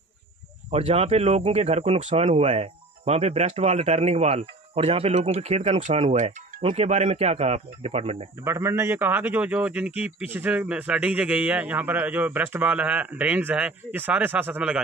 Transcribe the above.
और जहाँ पे लोगों के घर को नुकसान हुआ है, वहाँ पे ब्रेस्ट वाल, रिटर्निंग वाल और जहाँ पे लोगों के खेत का नुकसान हुआ है, उनके बारे में क्या कहा डिपार्टमेंट ने? डिपार्टमेंट ने ये कहा कि जो जिनकी पीछे से स्लाइडिंग जो गई है, यहाँ पर जो ब्रेस्ट वाल है, ड्रेन्स है, ये सारे साथ साथ में लगा।